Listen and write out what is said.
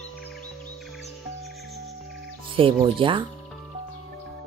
Cebolla.